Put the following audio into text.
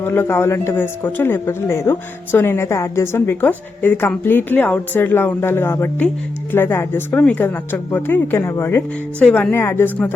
కావాలంటే వేసుకోవచ్చు, లేకపోతే లేదు. సో నేనైతే యాడ్ చేస్తాను, because ఇది completely out side లా ఉండాలి కాబట్టి ఇట్లయితే యాడ్ చేసుకుని, మీకు అది నచ్చకపోతే you can avoid it. So ఇవన్నీ యాడ్ చేసుకున్న.